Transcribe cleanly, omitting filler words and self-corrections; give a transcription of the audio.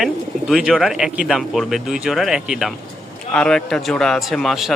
দুই জোড়ার একই দাম পড়বে, দুই জোড়ার একই দাম। আরও একটা জোড়া আছে।